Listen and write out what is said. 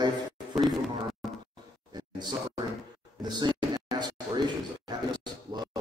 life free from harm and suffering, and the same aspirations of happiness, love,